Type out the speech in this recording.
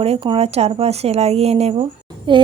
করে কোঁড়ার চারপাশে লাগিয়ে নেব।